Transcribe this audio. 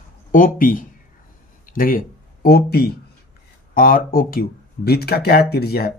OP, देखिए OP और OQ वृत्त का क्या है, त्रिज्या है।